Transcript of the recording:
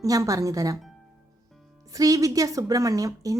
ഞാൻ പറഞ്ഞു തരാം. ശ്രീവിദ്യ സുബ്രഹ്മണ്യം.